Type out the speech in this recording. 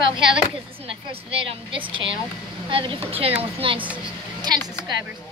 Probably haven't, because this is my first vid on this channel. I have a different channel with 10 subscribers.